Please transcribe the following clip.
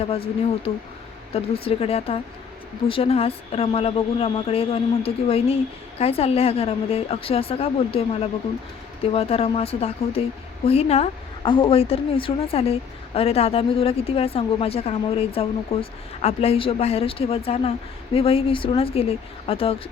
बाजूने होतो. तर दुसरीकडे आता भूषण हाच रमाला बघून रमाकडे येतो आणि म्हणतो की वहिनी, काय चाललं आहे ह्या घरामध्ये? अक्षय असं का बोलतोय मला बघून? तेव्हा आता रमा असं दाखवते, वही ना, अहो वही तर मी विसरूनच आले. अरे दादा, मी तुला किती वेळा सांगू माझ्या कामावर येत जाऊ नकोस, आपला हिशोब बाहेरच ठेवत जा ना, मी वही विसरूनच गेले. आता.